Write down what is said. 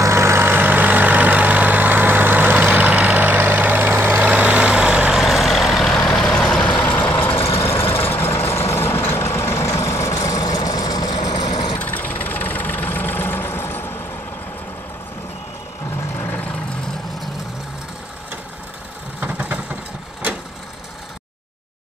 (no speech)